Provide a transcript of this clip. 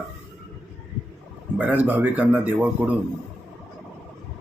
बऱ्याच भाविकांना देवाकडून.